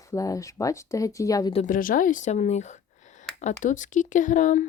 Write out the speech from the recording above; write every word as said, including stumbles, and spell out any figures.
Flash. Бачите, геть і я відображаюся в них. А тут скільки грам?